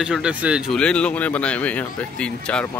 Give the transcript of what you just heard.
छोटे से झूले इन लोगों ने बनाए हुए हैं यहाँ पे, 3 4 5।